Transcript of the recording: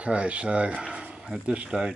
Okay, so at this stage